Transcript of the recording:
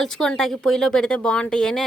కాల్చుకుంటాకి పొయ్యిలో పెడితే బాగుంటాయి అని.